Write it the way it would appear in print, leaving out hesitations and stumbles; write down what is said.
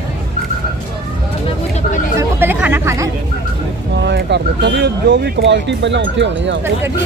मेरे को पहले खाना खाना है। हाँ, ये कर दो, क्योंकि जो भी क्वालिटी पहले उत्थे होनी है।